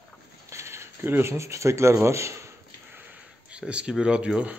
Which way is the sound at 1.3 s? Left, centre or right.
Right.